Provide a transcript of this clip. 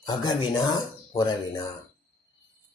அகவினா புறவினா.